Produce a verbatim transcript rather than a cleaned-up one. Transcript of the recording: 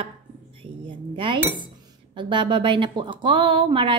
Ayan guys. Magbababay na po ako. Maraming